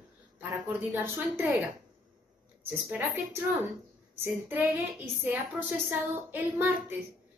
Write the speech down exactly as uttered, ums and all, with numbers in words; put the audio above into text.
para coordinar su entrega. Se espera que Trump se entregue y sea procesado el martes.